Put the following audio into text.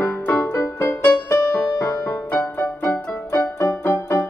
(no speech)